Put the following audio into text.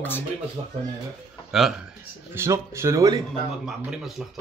ما عمري ما سلخت أنا. ها شنو الوليد؟ ما عمري ما سلخت.